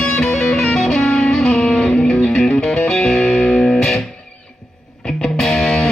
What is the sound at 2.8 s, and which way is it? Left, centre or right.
Music, centre.